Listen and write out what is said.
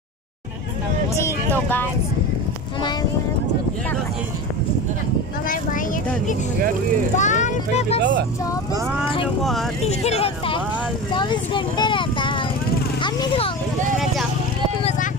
जी तो गाइस हमारे भाई है बाल पे बस 24 घंटे रहता है, 24 घंटे रहता है। अब नहीं दिखाऊंगी मैं, जाओ मजाक।